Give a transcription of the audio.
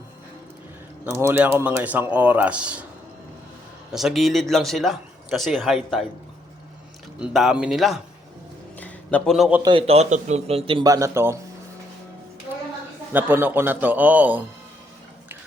Nanghuli ako mga isang oras. Nasa gilid lang sila kasi high tide. Ang dami nila. Napuno ko to ito, tatlong timba na to. Napuno ko na to. Oo.